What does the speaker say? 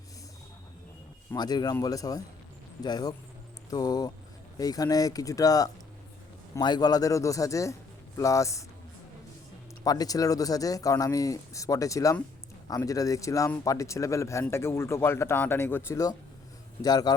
মাঝের গ্রাম বলে সবাই। যাই হোক, তো এইখানে কিছুটা মাইকওয়ালাদেরও দোষ আছে, প্লাস পার্টির ছেলেরও দোষ আছে। কারণ আমি স্পটে ছিলাম, আমি যেটা দেখছিলাম পার্টির ছেলেপেলে ভ্যানটাকে উল্টো পাল্টা টানাটানি করছিল, যার কারণে।